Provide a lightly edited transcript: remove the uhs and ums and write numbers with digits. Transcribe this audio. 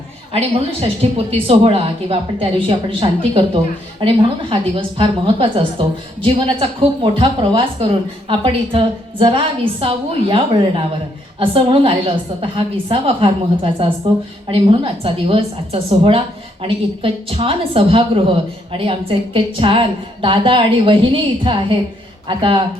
आणि म्हणून षष्ठीपूर्ती सोहळा किंवा आपण त्या दिवशी आपण शांती करतो आणि म्हणून हा दिवस फार महत्त्वाचा असतो. जीवनाचा खूप मोठा प्रवास करून आपण इथं जरा विसावू या वळणावर असं म्हणून आलेलं असतं. तर हा विसावा फार महत्त्वाचा असतो आणि म्हणून आजचा दिवस, आजचा सोहळा आणि इतकं छान सभागृह आणि आमचे इतके छान दादा आणि वहिनी इथं आहेत. आता.